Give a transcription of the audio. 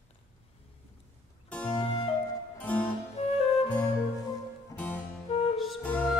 (no speech)